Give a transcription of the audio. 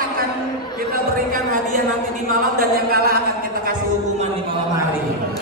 Akan kita berikan hadiah nanti di malam dan yang kalah akan kita kasih hukuman di malam hari.